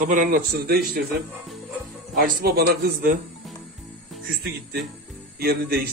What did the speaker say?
Kameranın açısını değiştirdim. Aysima bana kızdı. Küstü gitti. Yerini değiştirdi.